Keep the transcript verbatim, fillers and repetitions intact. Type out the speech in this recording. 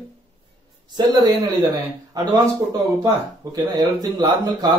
Seller ಏನ್ ಹೇಳಿದಾನೆ? Advance ಕೊಟ್ಟು ಹೋಗಪ್ಪ, ಓಕೆನಾ, ಎರಡು ತಿಂಗಳಾದ್ಮೇಲೆ ಕಾರ್.